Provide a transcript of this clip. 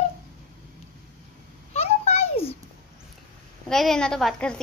Hello guys, guys ना तो बात करती।